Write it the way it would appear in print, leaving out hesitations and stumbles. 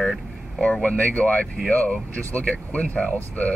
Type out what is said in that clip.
Or when they go IPO, just look at Quintiles, the